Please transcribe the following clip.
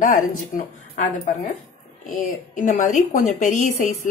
அரிஞ்சுக்கணும். அதை பாருங்க, இந்த மாதிரி கொஞ்சம் பெரிய சைஸ்ல.